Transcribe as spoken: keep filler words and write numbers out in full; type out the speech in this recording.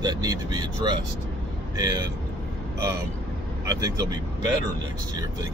that need to be addressed. And um, I think they'll be better next year if they